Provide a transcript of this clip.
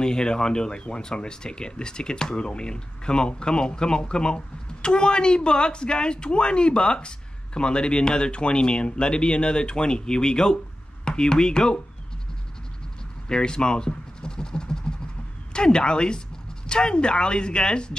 Hit a Hondo like once on this ticket. This ticket's brutal, man. Come on, come on, come on, come on. 20 bucks, guys. 20 bucks. Come on, let it be another 20, man. Let it be another 20. Here we go. Here we go. Very small. $10. $10, guys.